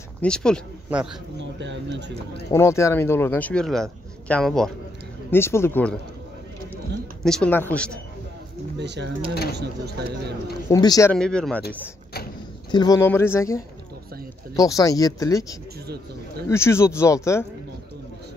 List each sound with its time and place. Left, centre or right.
0.2 s speech: centre
1.4 s speech: right
2.5 s a man's voice: centre
7.2 s speech: centre
8.7 s speech: right
10.7 s a man's voice: centre
12.7 s a man's voice: centre
16.4 s a man's voice: centre